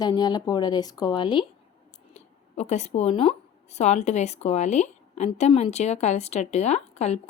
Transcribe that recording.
ధనియాల పౌడర్ వేసుకోవాలి. ఒక స్పూను సాల్ట్ వేసుకోవాలి. అంతా మంచిగా కలిసేటట్టుగా కలుపుకోవాలి.